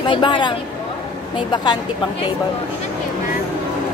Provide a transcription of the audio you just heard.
May barang. May bakante pang table. Ingat kayo, ma'am.